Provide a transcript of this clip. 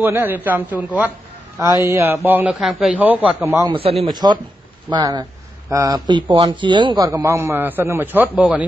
ណារៀបចំជូនគាត់ហើយបងនៅខាងព្រែកហូគាត់កំងម៉ាស៊ីននេះមួយឈុតបាទ2000ជាងគាត់កំងម៉ាស៊ីននេះមួយឈុតបូកអានេះ។